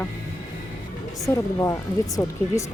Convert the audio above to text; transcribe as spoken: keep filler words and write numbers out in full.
сорок два відсотки.